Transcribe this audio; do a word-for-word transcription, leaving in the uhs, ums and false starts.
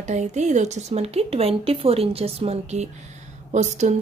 అయితే ఇది వచ్చేసి మనకి twenty four inches మనకి వస్తుంది.